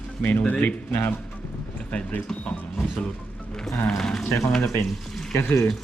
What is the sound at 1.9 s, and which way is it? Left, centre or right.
Speech, left.